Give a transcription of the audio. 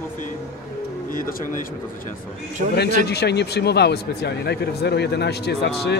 I dociągnęliśmy to zwycięstwo. Obręcze dzisiaj nie przyjmowały specjalnie. Najpierw 0-11 za 3,